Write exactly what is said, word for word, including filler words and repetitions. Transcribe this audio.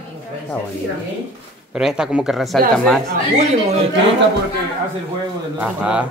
Está bonita. Pero esta como que resalta más. Esta porque hace el juego del Ajá.